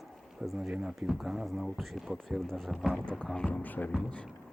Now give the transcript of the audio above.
Beznadziejna piłka. Znowu tu się potwierdza, że warto każdą przebić.